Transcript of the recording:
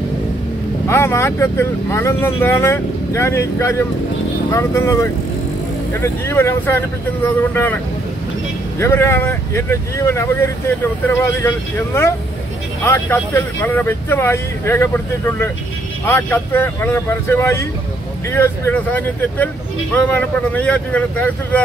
ആ മാറ്റത്തിൽ മനംനൊന്താണ് ഞാൻ ഈ കാര്യം നടത്തുന്നത്. എന്റെ ജീവൻ അവസാനിപ്പിക്കുന്നത് അതുകൊണ്ടാണ്. എവരാണ് എന്റെ ജീവൻ അപഹരിച്ചതിന്റെ ഉത്തരവാദികൾ എന്ന് ആ കത്തിൽ വളരെ വ്യക്തമായി രേഖപ്പെടുത്തിയിട്ടുണ്ട്. ആ കത്ത് വളരെ പരസ്യമായി DSPയുടെ സാന്നിധ്യത്തിൽ ബഹുമാനപ്പെട്ട നെയ്യാറ്റിൻകര തഹസിൽദാർ.